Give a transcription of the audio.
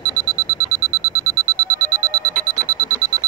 (no speech)